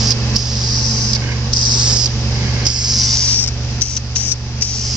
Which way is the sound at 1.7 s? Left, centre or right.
Centre.